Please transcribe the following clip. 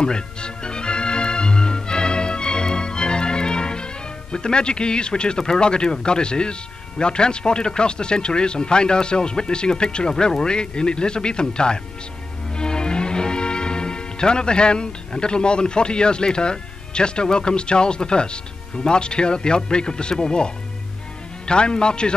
Comrades. With the magic ease which is the prerogative of goddesses, we are transported across the centuries and find ourselves witnessing a picture of revelry in Elizabethan times. The turn of the hand, and little more than 40 years later, Chester welcomes Charles I, who marched here at the outbreak of the Civil War. Time marches.